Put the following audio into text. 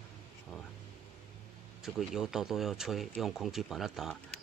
啊，这个油道都要吹，用空气把它打。